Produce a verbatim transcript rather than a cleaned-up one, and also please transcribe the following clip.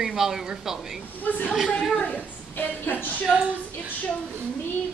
While we were filming. It was hilarious. And it shows, it showed me.